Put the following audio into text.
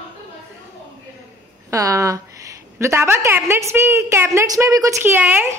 हाँ रुताबा, कैबिनेट्स में भी कुछ किया है।